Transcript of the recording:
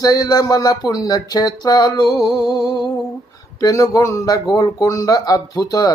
శ్రీశైలమన పుణ్యక్షేత్రాలు, పెనుగొండ గోల్కొండ అద్భుత.